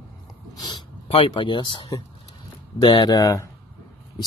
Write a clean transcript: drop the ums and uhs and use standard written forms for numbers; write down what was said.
Pipe, I guess, that you